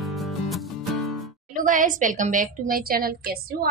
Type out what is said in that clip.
Hello guys, welcome back to my channel. कैसे हो?